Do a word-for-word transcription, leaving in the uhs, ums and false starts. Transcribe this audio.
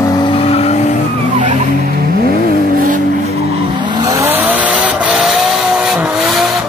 (no speech)